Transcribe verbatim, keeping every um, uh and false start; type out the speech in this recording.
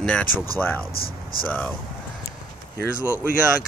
Natural clouds. So here's what we got.